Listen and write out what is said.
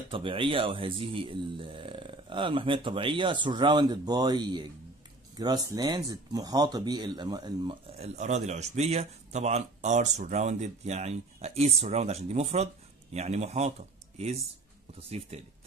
الطبيعية أو هذه المحمية الطبيعية surrounded by grasslands، محاطة بالأراضي العشبية. طبعا are surrounded يعني is surrounded عشان دي مفرد، يعني محاطة، is وتصريف ثالث.